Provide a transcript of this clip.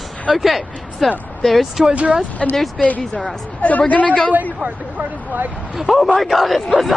Okay, so there's Toys R Us and there's Babies R Us. So we're gonna go. The cart is like, oh my god, it's possessed.